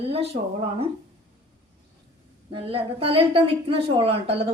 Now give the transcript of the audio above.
നല്ല ഷോളാണ്, നല്ല തലയിലിട്ടാ നിൽക്കുന്ന ഷോളാണ് കേട്ടോ, അല്ലാതെ.